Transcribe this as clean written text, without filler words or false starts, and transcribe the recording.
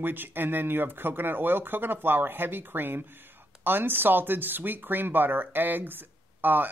And then you have coconut oil, coconut flour, heavy cream, unsalted sweet cream butter, eggs,